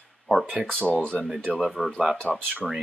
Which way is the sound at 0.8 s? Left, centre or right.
Left.